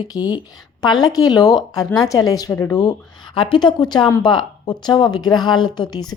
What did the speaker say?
పల్లకీలో అరుణాచలేశ్వరుడు అపితకుచాంబ ఉత్సవ విగ్రహాలతో.